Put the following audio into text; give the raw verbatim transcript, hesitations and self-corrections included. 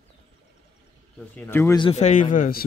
Just, you know, Do us a favour.